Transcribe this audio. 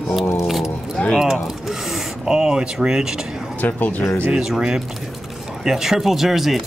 Oh, there you go. Oh, it's ridged. Triple jersey. It is ribbed. Yeah, triple jersey.